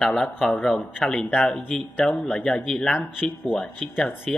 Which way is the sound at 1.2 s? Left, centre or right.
Left.